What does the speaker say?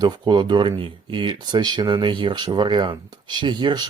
Довкола дурні. І це ще не найгірший варіант. Ще гірше.